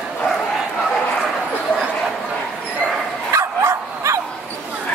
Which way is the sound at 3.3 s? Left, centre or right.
Right.